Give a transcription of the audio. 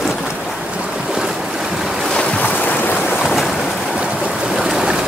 (no speech)